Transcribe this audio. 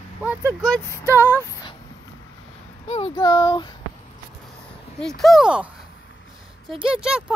Lots of good stuff. Here we go. It's cool. So get jackpot.